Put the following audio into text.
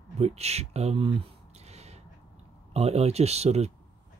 which I just sort of